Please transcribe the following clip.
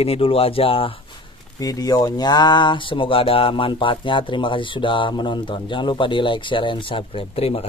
Ini dulu aja videonya, semoga ada manfaatnya. Terima kasih sudah menonton. Jangan lupa di like, share, and subscribe. Terima kasih.